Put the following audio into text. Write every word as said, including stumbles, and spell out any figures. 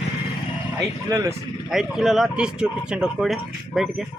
ఐదు కిలోలు వస్తుంది. ఐదు కిలోల? తీసి చూపించండి ఒక కోడి బయటికి.